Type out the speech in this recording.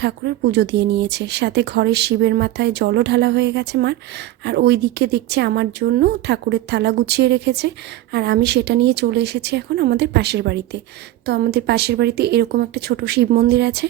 ঠাকুরের পুজো দিয়ে নিয়েছে, সাথে ঘরের শিবের মাথায় জলও ঢালা হয়ে গেছে মার। আর ওই দিকে দেখছি আমার জন্য ঠাকুরের থালা গুছিয়ে রেখেছে, আর আমি সেটা নিয়ে চলে এসেছি এখন আমাদের পাশের বাড়িতে। তো আমাদের পাশের বাড়িতে এরকম একটা ছোট শিব মন্দির আছে।